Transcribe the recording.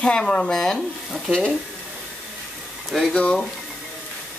Cameraman, okay. There you go.